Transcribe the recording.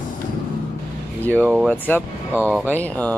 Yo, what's up? Okay,